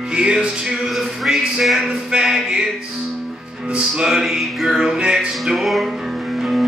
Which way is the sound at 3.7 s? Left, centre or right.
Centre.